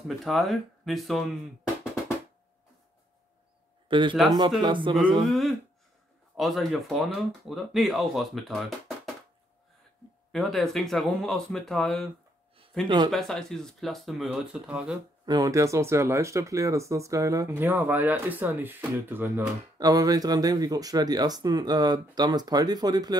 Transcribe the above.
Metall, nicht so ein Billig Bomberplast oder so. Müll. Außer hier vorne, oder? Nee, auch aus Metall. Ja, der ist ringsherum aus Metall. Finde ich besser als dieses Plastemüll heutzutage. Ja, und der ist auch sehr leicht, der Player, das ist das Geile. Ja, weil da ist ja nicht viel drin. Aber wenn ich dran denke, wie schwer die ersten damals PAL-DVD-Player